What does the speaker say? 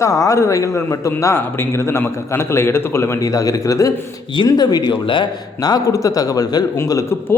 6 ரயில்கள் மட்டும்தான் அப்படிங்கிறது நமக்கு கணக்கில் எடுத்துக்கொள்ள வேண்டியதாக இருக்கிறது. இந்த வீடியோவில் நான் கொடுத்த தகவல்கள் உங்களுக்கு.